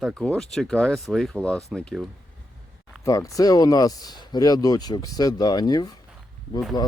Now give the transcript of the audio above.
Також чекає своїх власників. Так, це у нас рядочок седанів. Будь ласка.